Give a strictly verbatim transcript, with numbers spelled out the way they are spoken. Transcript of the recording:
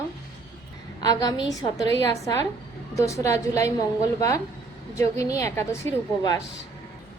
আগামী সতেরোই আষাঢ় দোসরা জুলাই মঙ্গলবার যোগিনী একাদশীর উপবাস।